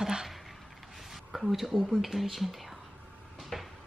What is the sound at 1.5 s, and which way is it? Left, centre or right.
Speech, centre.